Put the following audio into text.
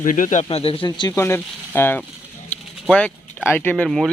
ভিডিওতে আপনারা দেখেছেন চিকনের কয়েক আইটেমের মরিচ।